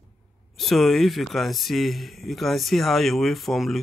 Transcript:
So if you can see how your waveform looks.